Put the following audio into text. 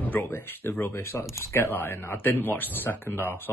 Rubbish. They're rubbish. Just get that in. I didn't watch the second half, so